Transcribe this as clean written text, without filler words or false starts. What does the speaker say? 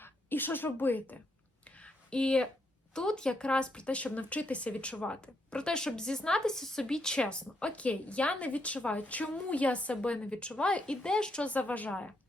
І що ж робити? І тут якраз про те, щоб навчитися відчувати, про те, щоб зізнатися собі чесно: окей, я не відчуваю, чому я себе не відчуваю і де що заважає.